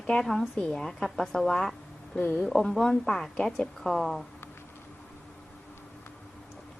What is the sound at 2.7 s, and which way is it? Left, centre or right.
A woman's voice, centre.